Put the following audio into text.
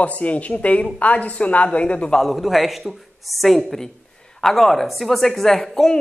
Quociente inteiro adicionado ainda do valor do resto, sempre. Agora, se você quiser